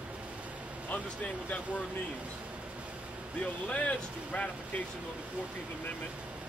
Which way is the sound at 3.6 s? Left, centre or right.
Left.